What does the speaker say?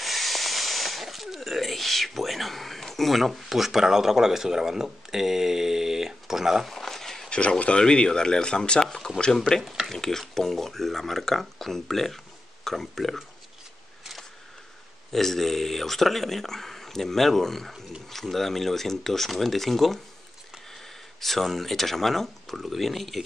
Ay, bueno, pues para la otra cola que estoy grabando, pues nada. Si os ha gustado el vídeo, darle al thumbs up, como siempre. Aquí os pongo la marca Crumpler. Es de Australia, mira, de Melbourne, fundada en 1995. Son hechas a mano, por lo que viene, y aquí